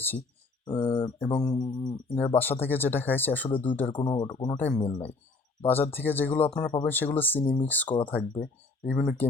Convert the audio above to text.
এবং বাসা থেকে যেটা খাইছি আসলে দুইটার কোনোটাই মিল নাই। বাজার থেকে যেগুলো আপনারা পাবেন সেগুলো চিনি মিক্স করা থাকবে, বিভিন্ন।